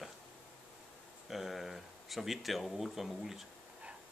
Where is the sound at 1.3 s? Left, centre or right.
Centre.